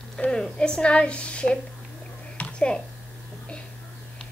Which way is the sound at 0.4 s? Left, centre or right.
Centre.